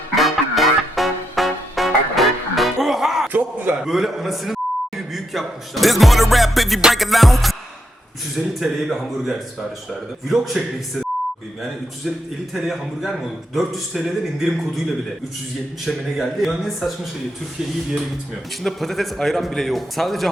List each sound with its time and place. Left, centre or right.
0.2 s music: centre
3.3 s a sound: right
3.8 s a man's voice: centre
12.5 s a man's voice: centre
15.9 s a man's voice: centre
18.6 s a man's voice: centre